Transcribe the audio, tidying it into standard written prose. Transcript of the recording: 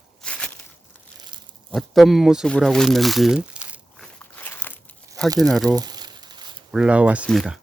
어떤 모습을 하고 있는지 확인하러 올라왔습니다.